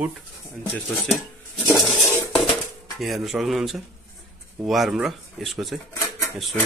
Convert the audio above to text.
अनि त्यसपछि यहाँ हेर्न सक्नुहुन्छ वार्म र यसको चाहिँ।